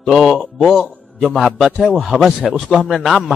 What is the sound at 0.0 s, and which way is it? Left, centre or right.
A man's voice, centre.